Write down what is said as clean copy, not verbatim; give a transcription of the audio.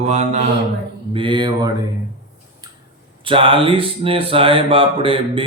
ભાગવાના? બે વડે. 40ને સાહેબ આપણે બે.